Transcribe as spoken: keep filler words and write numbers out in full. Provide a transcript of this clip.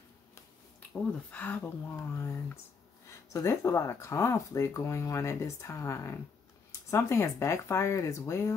Oh, the Five of Wands. So there's a lot of conflict going on at this time. Something has backfired as well.